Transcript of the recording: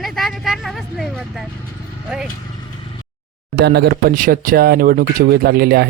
नाही तर आम्ही करणारच नाही मतदान. होय. सध्या नगर परिषदच्या निवडणुकीचे वेध लागलेले आहे.